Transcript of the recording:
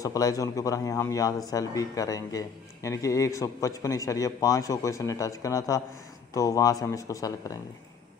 Supply zone के ऊपर हम यहाँ से सेल भी करेंगे, यानी कि 155.500 को इसने टच करना था, तो वहाँ से हम इसको सेल करेंगे।